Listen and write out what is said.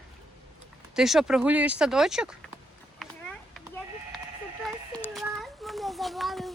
Ти що, прогулюєш садочок? Ага, я це перший раз мене забрали.